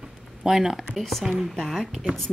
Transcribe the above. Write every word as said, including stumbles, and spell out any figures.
Why not? Okay, so I'm back. It's